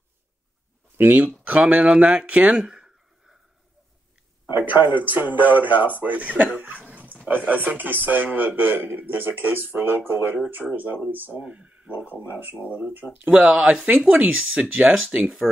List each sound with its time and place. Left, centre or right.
0.9 s speech: right; by 3.3 s centre
4.5 s a man's voice: right
6.9 s dog: right
7.4 s a man's voice: right
11.4 s speech: centre
13.0 s speech: left
13.8 s a man's voice: right